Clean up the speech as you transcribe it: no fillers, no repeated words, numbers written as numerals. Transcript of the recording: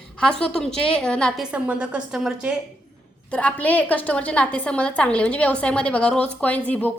हा सुद्धा तुमचे नातेसंबंध कस्टमरचे, तर आपले कस्टमरचे नातेसंबंध चांगले, म्हणजे व्यवसायामध्ये बघा रोज कॉईन, झिबो.